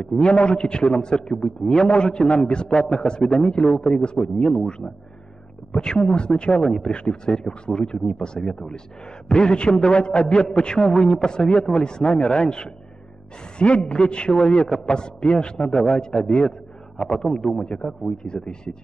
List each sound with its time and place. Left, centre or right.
0.2 s a man's voice: left
18.1 s a man's voice: left